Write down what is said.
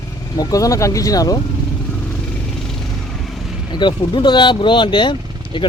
మొక్కజొన్న కంకిచ్చినారు. ఇక్కడ ఫుడ్ ఉంటుందా బ్రో అంటే ఇక్కడ.